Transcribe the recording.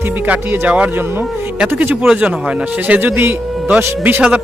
পৃথিবী কাটিয়ে যাওয়ার জন্য এত কিছু প্রয়োজন হয় না। সে যদি 10-20 হাজার।